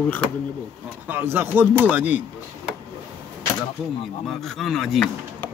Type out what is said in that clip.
Выхода не было. Заход был один. Запомни, Махан один.